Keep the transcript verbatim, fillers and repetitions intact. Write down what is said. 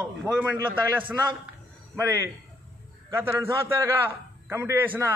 భోగిమంటలో తగలేస్తున్నాం. మరి గత రెండు సంవత్సరాలుగా కమిటీ వేసిన.